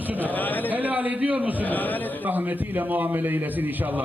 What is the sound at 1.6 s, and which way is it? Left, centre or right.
Speech, left.